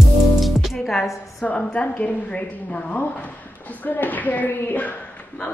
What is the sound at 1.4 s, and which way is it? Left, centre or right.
Speech, left.